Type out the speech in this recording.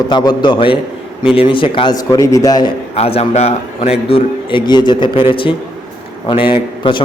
একতাবদ্ধ হয়ে মিলেমিশে কাজ করি বিধায় আজ আমরা অনেক দূর এগিয়ে যেতে পেরেছি। অনেক।